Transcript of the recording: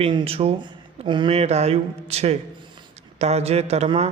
પીંછું ઉમેરાયું છે. તાજેતરમાં.